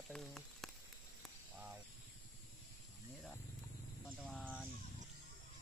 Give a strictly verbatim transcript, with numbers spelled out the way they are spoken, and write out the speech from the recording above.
Tuh. Wow. Kamera teman-teman.